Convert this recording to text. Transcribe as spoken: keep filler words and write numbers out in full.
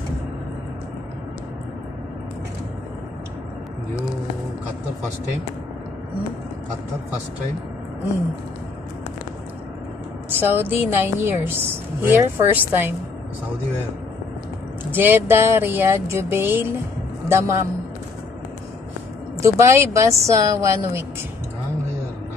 You Qatar first time? Hmm? Qatar first time? Mm. Saudi nine years. Here first time. Saudi where? Jeddah, Riyadh, Jubail, Dammam. Dubai bus uh, one week. Now here.